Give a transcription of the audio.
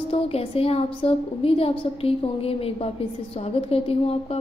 दोस्तों, कैसे हैं आप सब। उम्मीद है आप सब ठीक होंगे। मैं एक बार फिर से स्वागत करती हूं आपका।